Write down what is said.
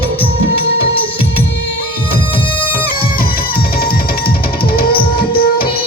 পাশে। তুমি।